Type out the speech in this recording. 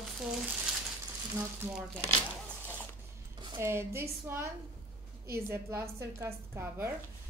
Not more than that. This one is a plaster cast cover.